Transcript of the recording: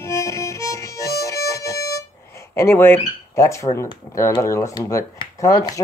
Anyway, that's for another lesson, but concentrate.